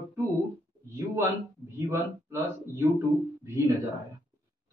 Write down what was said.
2 u1 v1 plus u2 v नजर आया।